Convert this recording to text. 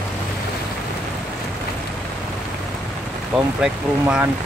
Komplek perumahan.